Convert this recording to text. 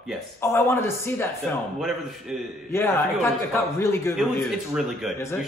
Yes. Oh, I wanted to see that film. Whatever the... Yeah, it got really good reviews. It's really good. Is it?